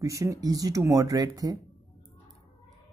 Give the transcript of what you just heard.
Question easy to moderate थे।